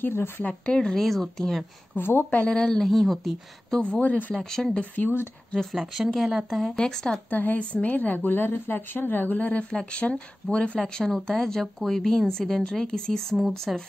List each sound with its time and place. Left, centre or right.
0.0 s speech: left
0.4 s speech: left
0.7 s speech: centre
2.0 s speech: left
2.3 s speech: centre
2.8 s a woman's voice: centre
3.9 s a woman's voice: left
4.4 s speech: centre
4.7 s a woman's voice: left
5.7 s a woman's voice: centre
6.8 s speech: centre
7.2 s a woman's voice: left
9.7 s speech: centre
13.7 s speech: centre